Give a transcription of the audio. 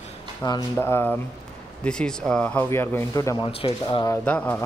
And this is how we are going to demonstrate the